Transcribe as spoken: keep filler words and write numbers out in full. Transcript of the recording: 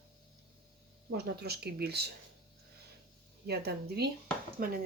Можна трошки більше. Я дам дві. У мене.